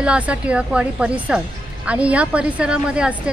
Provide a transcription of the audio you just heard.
असा टिळकवाडी परिसर आणि या परिसरामध्ये असलेल्या.